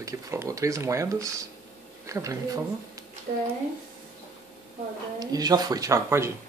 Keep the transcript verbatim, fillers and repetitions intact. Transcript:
Aqui, por favor. Três moedas. Fica pra mim, por favor. Dez. Ó, dez. E já foi, Thiago, pode ir.